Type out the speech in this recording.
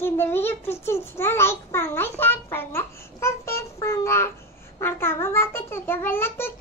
இந்த வீடியோ பிடிச்சிருந்துச்சுன்னா லைக் பண்ணுங்க, ஷேர் பண்ணுங்க, சப்ஸ்கிரைப் பண்ணுங்க. மறக்காம பக்கத்துல இருக்க பெல்லை கிளிக்.